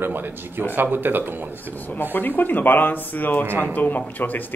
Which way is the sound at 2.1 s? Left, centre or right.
Left.